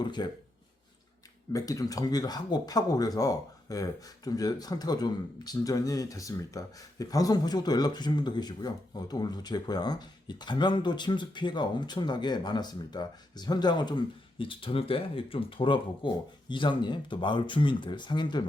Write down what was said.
이렇게 몇 개 좀 정비를 하고 파고 그래서 좀 이제 상태가 좀 진전이 됐습니다. 방송 보시고 또 연락 주신 분도 계시고요. 또 오늘도 제 고향 이 담양도 침수 피해가 엄청나게 많았습니다. 그래서 현장을 좀 이 저녁 때 좀 돌아보고 이장님 또 마을 주민들 상인들.